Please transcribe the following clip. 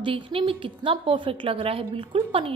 देखने में कितना परफेक्ट लग रहा है, बिल्कुल पनीर।